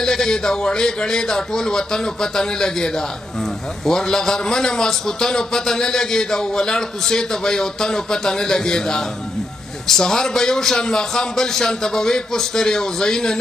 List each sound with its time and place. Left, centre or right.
0.0 s a man's voice: centre